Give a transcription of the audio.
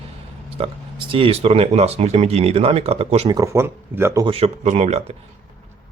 Так. З цієї сторони у нас мультимедійний динамік, а також мікрофон для того, щоб розмовляти.